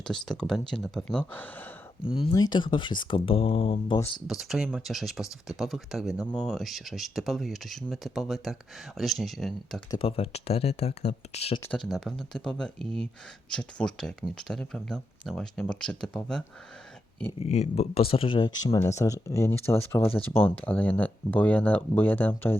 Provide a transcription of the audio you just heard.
Coś z tego będzie na pewno. No i to chyba wszystko, bo wczoraj macie 6 postów typowych, tak wiadomo, 6 typowych, jeszcze 7 typowy, tak, chociaż nie, tak typowe 4, tak, 3, 4 na pewno typowe i 3 twórcze, jak nie 4, prawda? No właśnie, bo 3 typowe. Bo sorry, że jak się mylę, sorry, ja nie chcę was wprowadzać w błąd, ale bo ja dałem wczoraj.